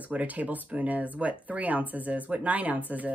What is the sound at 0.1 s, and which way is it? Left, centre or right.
Speech, right.